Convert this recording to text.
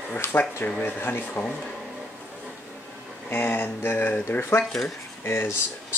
Reflector with honeycomb, and the reflector is